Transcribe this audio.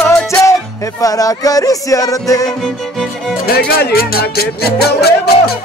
Noche para acariciarte. Gallina que pica huevo.